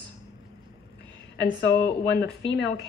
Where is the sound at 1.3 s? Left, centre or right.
Left.